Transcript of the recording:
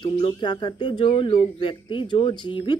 तुम लोग क्या करते हो, जो लोग व्यक्ति जो जीवित।